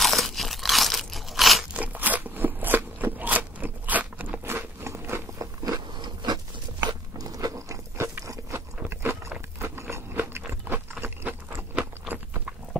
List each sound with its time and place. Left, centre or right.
0.0 s crunch: centre
1.7 s crunch: right
4.5 s biting: right
5.4 s biting: right
7.2 s crunch: right
8.0 s a sound: right
8.8 s biting: right
10.1 s a sound: right
11.8 s crunch: right